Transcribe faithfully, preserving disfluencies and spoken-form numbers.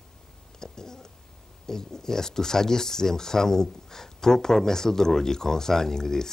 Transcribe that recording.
Yes, to suggest them some proper methodology concerning this.